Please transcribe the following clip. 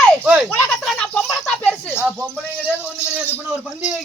ஓய். உலகத்துல நான் பொம்பளை தான் பெருசு. பொம்பளையும் கிடையாது, ஒண்ணும் கிடையாது. இப்ப நான் ஒரு பந்தி.